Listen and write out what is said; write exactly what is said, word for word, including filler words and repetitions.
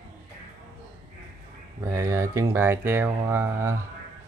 Về trưng bày treo.